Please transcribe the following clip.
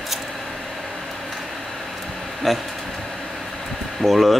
Đây, bộ lớn.